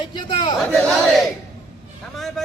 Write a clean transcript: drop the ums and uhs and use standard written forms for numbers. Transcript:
ఐక్యత.